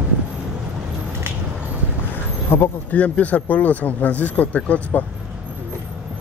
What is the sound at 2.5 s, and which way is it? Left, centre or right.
Speech, left.